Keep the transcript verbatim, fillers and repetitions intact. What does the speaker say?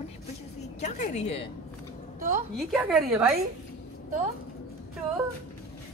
क्या कह रही है? तो ये क्या कह रही है भाई? तो तो।